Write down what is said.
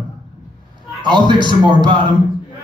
I'll think some more about them.